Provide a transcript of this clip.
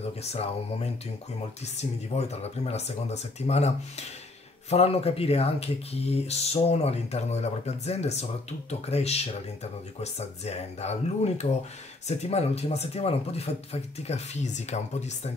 Che sarà un momento in cui moltissimi di voi tra la prima e la seconda settimana faranno capire anche chi sono all'interno della propria azienda e soprattutto crescere all'interno di questa azienda. L'unica settimana, l'ultima settimana, un po' di fatica fisica, un po' di stanchezza.